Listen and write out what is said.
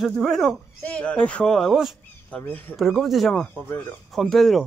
¿Youtubero? Sí. Es joda, ¿vos? También. ¿Pero cómo te llamas? Juan Pedro. Juan Pedro.